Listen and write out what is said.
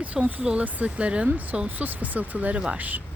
Sonsuz olasılıkların sonsuz fısıltıları var.